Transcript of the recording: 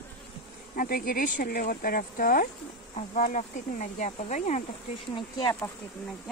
Να το γυρίσω λίγο τώρα αυτό. Θα βάλω αυτή τη μεριά από εδώ για να το χτίσουν και από αυτή τη μεριά.